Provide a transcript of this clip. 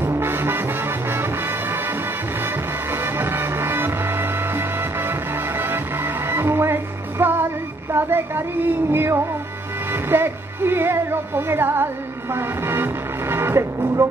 No es falta de cariño, te quiero con el alma, te juro.